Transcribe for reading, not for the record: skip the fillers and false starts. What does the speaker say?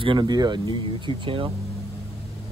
It's gonna be a new YouTube channel.